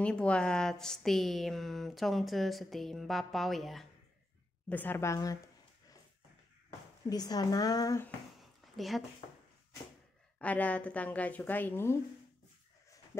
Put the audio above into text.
Ini buat steam zongzi, steam bapau ya. Besar banget. Di sana lihat ada tetangga juga ini.